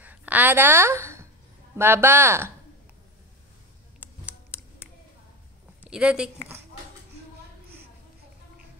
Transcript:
आरा बाबा इधर देख।